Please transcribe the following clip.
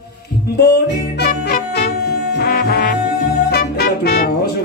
Bonita. El aplauso.